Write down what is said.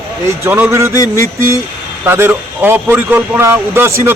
এই জনবিরোধী নীতি, তাদের অপরিকল্পনা, উদাসীনতা।